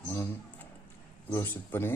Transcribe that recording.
म्हणून व्यवस्थितपणे.